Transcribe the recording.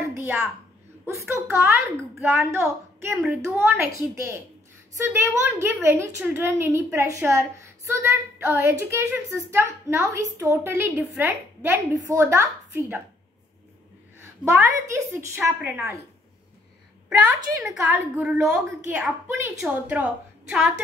दिया। उसको काल गांधो के मृदुओं नहीं थे। So they won't give any children any pressure. So that education system now is totally different than before the freedom. भारतीय शिक्षा प्रणाली। प्राचीन काल गुरु लोग के अपने छात्रों।